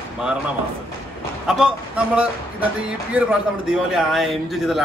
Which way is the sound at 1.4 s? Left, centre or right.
Centre.